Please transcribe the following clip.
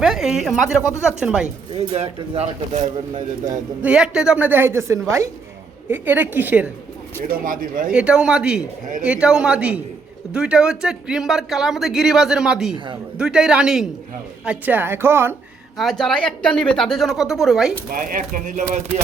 এই মাদিরা কত যাচ্ছেন ভাই? এই যে একটা আরেকটা দেখাবেন না, এই যে দেখাবেন। তো একটাই তো আপনি দেখাইতেছেন ভাই। এটা কিসের? এটা মাদি ভাই। এটাও মাদি। হ্যাঁ, এটা এটাও মাদি। দুইটাই হচ্ছে ক্রিমবার কালার মধ্যে গিরিবাজের মাদি। হ্যাঁ ভাই। দুইটাই রানিং। হ্যাঁ ভাই। আচ্ছা, এখন যারা একটা নিবে তাদের জন্য কত পড়বে ভাই? ভাই একটা নিলে ভাই।